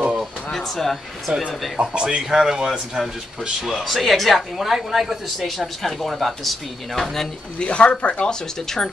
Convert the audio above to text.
It's a bit of a... So you kind of want to sometimes just push slow. So yeah, exactly. When I go through the station, I'm just kind of going about this speed, you know. And then the harder part also is to turn.